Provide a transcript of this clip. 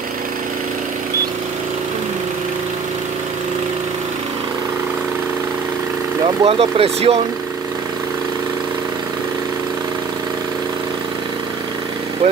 Le vamos dando presión.